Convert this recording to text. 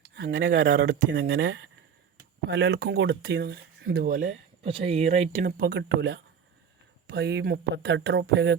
അങ്ങനെ കരാറെടുത്തിരുന്നു. ഇങ്ങനെ പലർക്കും കൊടുത്തിരുന്നു ഇതുപോലെ. പക്ഷേ ഈ റേറ്റിന് ഇപ്പോൾ കിട്ടില്ല. ഇപ്പോൾ ഈ 38 റുപ്യക്ക്.